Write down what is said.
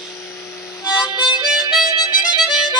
(no speech)